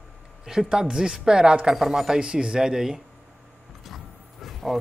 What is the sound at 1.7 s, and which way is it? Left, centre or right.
Speech, centre.